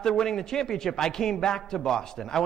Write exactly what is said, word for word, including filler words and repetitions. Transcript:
After winning the championship, I came back to Boston. I